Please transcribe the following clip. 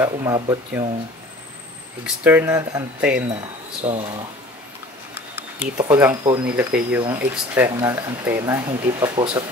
Umabot yung external antenna. So, dito ko lang po nilagay yung external antenna, hindi pa po sa